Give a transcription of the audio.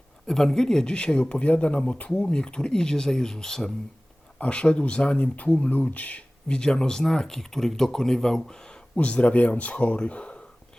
Ewangelia dzisiaj opowiada nam o tłumie, który idzie za Jezusem, a szedł za nim tłum ludzi. Widziano znaki, których dokonywał, uzdrawiając chorych.